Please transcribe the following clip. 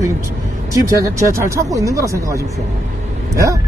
지금 제가 잘 찾고 있는 거라 생각하십시오. 예?